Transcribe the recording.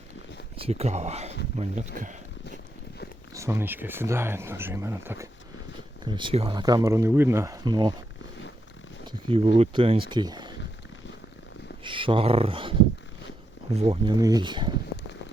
Цікава монетка. Сонечко сідає, дуже іменно так красиво. На камеру не видно, но такий велетенський шар вогняний.